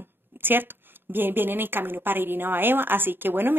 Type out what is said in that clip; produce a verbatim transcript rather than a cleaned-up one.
¿cierto? Bien, vienen en camino para Irina Baeva, así que bueno.